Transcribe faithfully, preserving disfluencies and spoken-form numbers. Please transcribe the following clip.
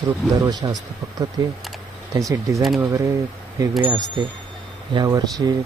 रूप दरवर्षी असतं, फक्त ते त्यांची डिझाईन वगैरे वेगळी असते. यावर्षी.